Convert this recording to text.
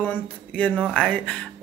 You know, I.